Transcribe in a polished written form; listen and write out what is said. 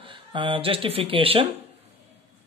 Justification.